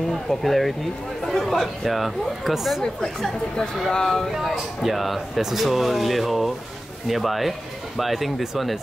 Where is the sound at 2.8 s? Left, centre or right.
Centre.